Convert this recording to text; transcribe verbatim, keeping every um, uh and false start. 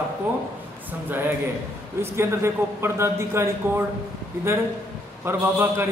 आपको समझाया गया है। तो इसके अंदर देखो परदादी का रिकॉर्ड, इधर पर बाबा का।